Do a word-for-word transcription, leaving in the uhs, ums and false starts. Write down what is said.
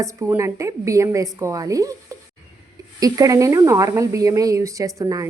Spoon అంటే బియ్యం వేసుకోవాలి. ఇక్కడ నేను నార్మల్ బియ్యమే యూస్ చేస్తున్నా.